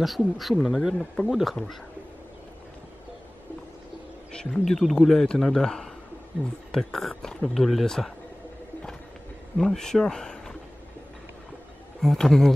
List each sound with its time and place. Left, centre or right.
0.0 s speech: centre
0.9 s speech: centre
1.3 s speech: centre
4.3 s speech: centre
9.6 s speech: centre
12.0 s speech: centre